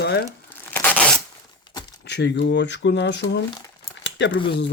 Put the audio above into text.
Чайочку нашого. Я приблизно.